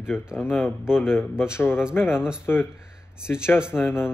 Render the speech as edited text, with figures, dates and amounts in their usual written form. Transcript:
Идет. Она более большого размера, она стоит сейчас, наверное,